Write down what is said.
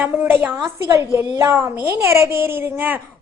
நம்மளுடைய ஆசைகள் எல்லாமே நிறைவேறிடுங்க.